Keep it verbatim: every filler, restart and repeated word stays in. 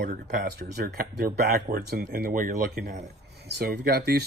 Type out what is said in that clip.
Capacitors. They're, they're backwards in, in the way you're looking at it. So we've got these.